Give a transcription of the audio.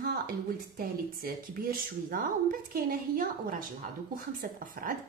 الولد الثالث كبير شوية، ومن بعد كاينه هي وراجلها، donc خمسة افراد.